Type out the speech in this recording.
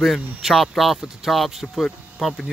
Been chopped off at the tops to put pumping.